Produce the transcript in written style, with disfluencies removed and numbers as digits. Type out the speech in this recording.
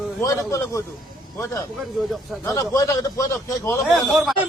বহাই থাকিব লাগিব এইটো। বহাই থাক। নাই, নাই, বহাই থাক, এইটো বহাই থাক। সেই ঘৰলৈ। মোৰ।